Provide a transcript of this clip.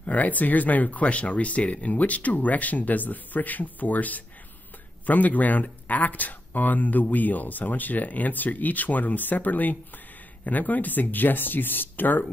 All right, so here's my question. I'll restate it. In which direction does the friction force from the ground act on the wheels? I want you to answer each one of them separately, and I'm going to suggest you start